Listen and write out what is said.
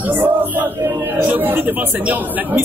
Je vous dis devant Seigneur, la.